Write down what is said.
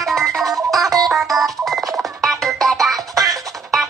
(no speech)